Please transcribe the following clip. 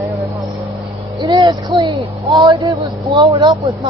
It is clean. All I did was blow it up with my